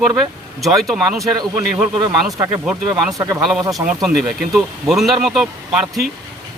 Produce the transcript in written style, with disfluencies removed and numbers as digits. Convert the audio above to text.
করবে। জয় তো মানুষের উপর নির্ভর করবে, মানুষ কাকে ভোট দেবে, মানুষ কাকে ভালোবাসা সমর্থন দেবে। কিন্তু বরুণদার মতো প্রার্থী।